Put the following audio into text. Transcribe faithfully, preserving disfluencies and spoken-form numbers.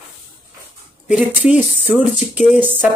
पृथ्वी सूर्य के सब।